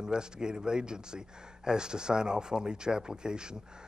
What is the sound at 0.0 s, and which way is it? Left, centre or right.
Speech, right.